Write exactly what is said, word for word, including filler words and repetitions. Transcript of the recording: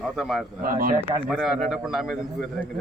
అవతల మాట్లాడుతున్నారు. మరి అనేటప్పుడు నా మీద ఎందుకు వ్యతిరేకంగా?